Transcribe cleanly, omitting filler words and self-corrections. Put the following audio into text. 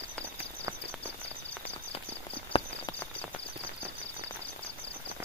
(no speech)